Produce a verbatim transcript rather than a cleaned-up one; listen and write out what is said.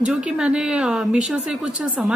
जो कि मैंने मीशो से कुछ सामान।